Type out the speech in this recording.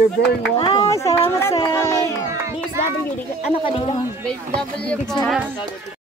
You're very welcome. Ay, salamat, sir. DSWD. Ano ka dito? BSW po.